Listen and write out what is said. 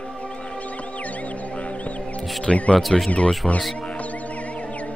Ich trinke mal zwischendurch was.